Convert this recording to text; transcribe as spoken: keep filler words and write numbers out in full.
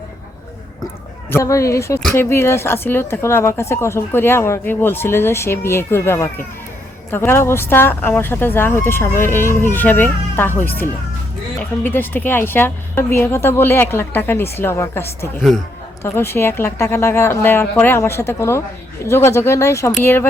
আমার রিলেশন সে বিদেশ আসছিল, তখন আমার কাছে কসম করিয়া আমাকে বলছিল যে সে বিয়ে করবে আমাকে। তখন অবস্থা আমার সাথে যা হইতো স্বামী এই হিসাবে তা হয়েছিল। এখন বিদেশ থেকে আইসা বিয়ের কথা বলে এক লাখ টাকা নিছিল আমার কাছ থেকে। তখন সে এক লাখ টাকা নাগা- নেওয়ার পরে আমার সাথে কোনো যোগাযোগ নাই। সব বিয়ের।